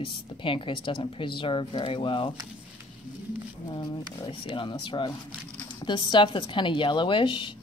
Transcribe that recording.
The pancreas doesn't preserve very well. I don't really see it on this frog. This stuff that's kind of yellowish.